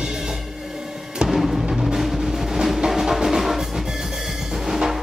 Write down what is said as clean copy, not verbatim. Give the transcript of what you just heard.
(no speech)